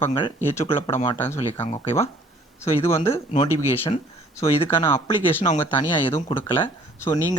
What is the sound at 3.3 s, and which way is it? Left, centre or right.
Speech, left.